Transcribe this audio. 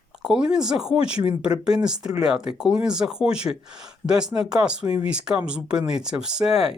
Коли він захоче, він припинить стріляти. Коли він захоче, дасть наказ своїм військам зупинитися. Все.